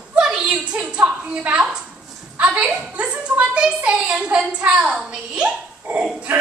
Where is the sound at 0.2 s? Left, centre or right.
Centre.